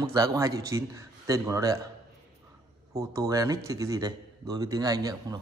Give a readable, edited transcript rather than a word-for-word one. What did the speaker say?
Mức giá cũng 2,9 triệu. Tên của nó đây ạ. Photogenic thì cái gì đây? Đối với tiếng Anh ấy, không.